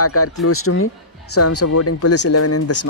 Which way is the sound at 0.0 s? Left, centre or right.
Left.